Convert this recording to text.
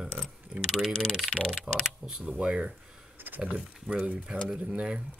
engraving as small as possible, so the wire had to really be pounded in there.